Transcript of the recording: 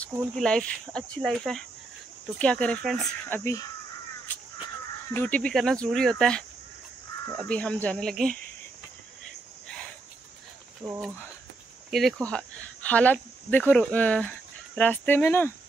सुकून की लाइफ अच्छी लाइफ है। तो क्या करें फ्रेंड्स, अभी ड्यूटी भी करना ज़रूरी होता है। तो अभी हम जाने लगे। तो ये देखो हालात देखो रास्ते में ना।